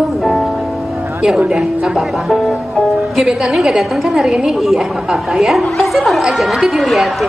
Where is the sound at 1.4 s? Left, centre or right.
Centre.